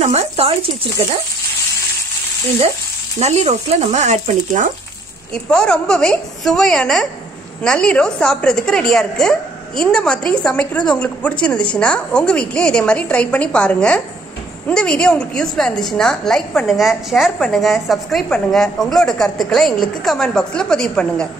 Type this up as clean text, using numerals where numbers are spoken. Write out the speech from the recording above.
நம்ம தாளிச்சு வச்சிருக்கத இந்த நல்லி ரோஸ்ட்ல நம்ம ஆட் பண்ணிக்கலாம். இப்போ ரொம்பவே சுவையான நல்லி ரோஸ்ட் சாப்பிட்றதுக்கு ரெடியா இருக்கு. இந்த மாதிரி சமைக்கிறது உங்களுக்கு பிடிச்சிருந்துச்சுன்னா உங்க வீட்லயே இதே மாதிரி ட்ரை பண்ணி பாருங்க. இந்த வீடியோ உங்களுக்கு யூஸ்ஃபுல்லாக இருந்துச்சுன்னா லைக் பண்ணுங்க, ஷேர் பண்ணுங்க, சப்ஸ்கிரைப் பண்ணுங்க. உங்களோட கருத்துக்களை எங்களுக்கு கமெண்ட் பாக்ஸில் பதிவு பண்ணுங்க.